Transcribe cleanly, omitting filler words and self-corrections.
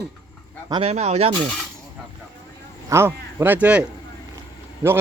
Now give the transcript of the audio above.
มาแม่มาเอาย่ำนี่ เอาคุณนายเจ้ย ยก